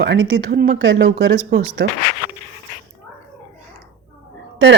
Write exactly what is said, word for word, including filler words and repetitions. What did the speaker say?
आणि तिथून मग काय लवकरच पोहोचतं. तर.